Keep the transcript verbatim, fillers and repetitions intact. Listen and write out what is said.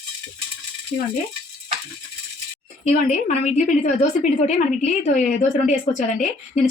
ఇదిగోండి ఇదిగోండి మనం ఇడ్లీ పిండితో, దోశ పిండితోటి మనం ఇడ్లీ, దోశ రెండు వేసుకోవచ్చు కదండి. నేను.